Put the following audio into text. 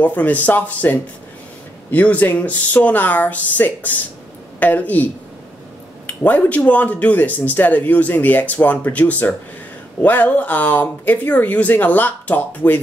from his Softsynth using Sonar 6 LE. Why would you want to do this instead of using the X1 producer? Well, if you're using a laptop with